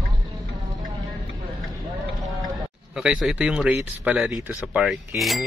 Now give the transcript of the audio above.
Okay, so ito yung rates pala dito sa parking.